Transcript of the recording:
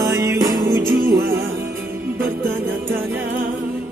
Ayu jua bertanya-tanya.